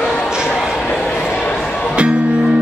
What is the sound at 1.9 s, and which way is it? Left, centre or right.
Music, right.